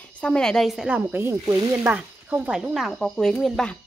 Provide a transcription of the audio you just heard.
Sang bên này đây sẽ là một cái hình quế nguyên bản, không phải lúc nào cũng có quế nguyên bản.